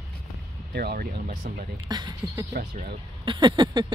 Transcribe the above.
They're already owned by somebody. Professor Oak.